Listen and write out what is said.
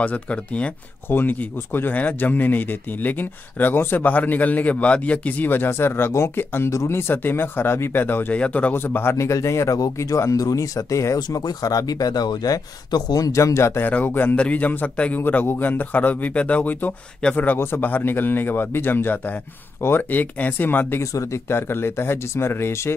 हिफाजत करती हैं खून की, उसको जो है ना जमने नहीं देती। लेकिन रगों से बाहर निकलने के बाद या किसी वजह से रगों के अंदरूनी सतह में ख़राबी पैदा हो जाए, या तो रगों से बाहर निकल जाए या रगों की जो अंदरूनी सतह है उसमें कोई ख़राबी पैदा हो जाए तो खून जम जाता है। रगों के अंदर भी जम सकता है क्योंकि रगों के अंदर ख़राबी पैदा हो गई तो, या फिर रगों से बाहर निकलने के बाद भी जम जाता है और एक ऐसे माद्दे की सूरत इख्तियार कर लेता है जिसमें रेशे।